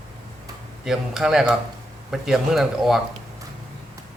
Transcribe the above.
เจิมครั้งแรกก็ไปเจิมมื้อนั้นก็ออก